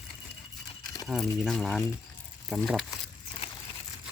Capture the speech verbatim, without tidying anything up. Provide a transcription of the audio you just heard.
ถ้ามีนั่งร้าน สำหรับ